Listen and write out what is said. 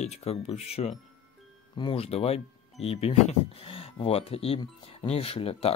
Как бы, что? Муж, давай еби. Вот, и они решили так.